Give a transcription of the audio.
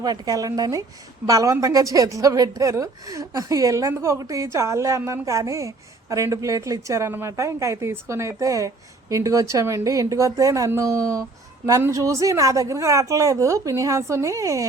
పట్టుకెళ్ళండి అని బలవంతంగా చేతిలో పెట్టారు. వెళ్ళేందుకు ఒకటి చాలులే అన్నాను, కానీ 2 ప్లేట్లు ఇచ్చారనమాట. ఇంకా అవి తీసుకొని అయితే ఇంటికి వచ్చామండి. ఇంటికి వస్తే నన్ను చూసి నా దగ్గరికి రావట్లేదు పినిహాసుని.